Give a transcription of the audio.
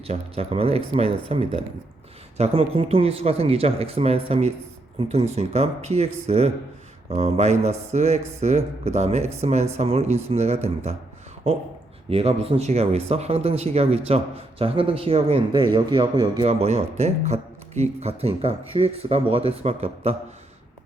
자, 그러면 x-3이다. 자, 그러면 공통인수가 생기죠. x-3이 공통인수니까 px 마이너스 x 그 다음에 x-3으로 인수분해가 됩니다. 어? 얘가 무슨 식이 하고 있어? 항등식이 하고 있죠. 자, 항등식이 하고 있는데 여기하고 여기가 뭐냐 어때? 같으니까 qx가 뭐가 될 수밖에 없다.